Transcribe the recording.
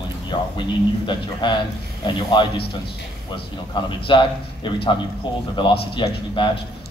In VR, when you knew that your hand and your eye distance was, kind of exact, every time you pulled, the velocity actually matched.